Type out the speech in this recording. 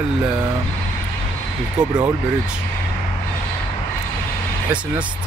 الكوبري اهو، ال bridge، بحيث الناس.